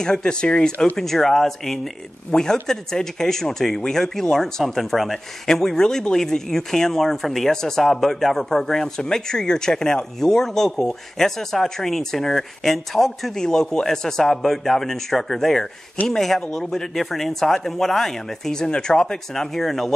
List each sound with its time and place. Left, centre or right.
0.0 s speech: centre
0.9 s speech: centre